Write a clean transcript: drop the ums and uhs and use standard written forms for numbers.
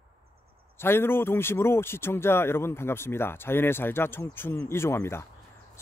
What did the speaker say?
자연으로 동심으로 시청자 여러분 반갑습니다. 자연에 살자 청춘 이종화입니다.